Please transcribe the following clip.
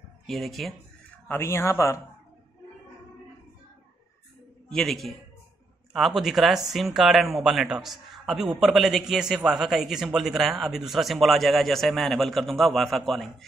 ये देखिए अभी यहाँ पर ये देखिए आपको दिख रहा है SIM card and mobile networks. अभी ऊपर पहले देखिए सिर्फ वाईफाई का एक ही सिंबल दिख रहा है, अभी दूसरा सिंबल आ जाएगा जैसे मैं एनेबल कर दूंगा वाईफाई कॉलिंग।